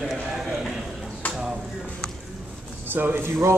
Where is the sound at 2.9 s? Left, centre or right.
Right.